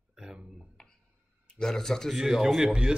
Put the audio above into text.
Ja, das sagtest du ja auch Junge. Bier.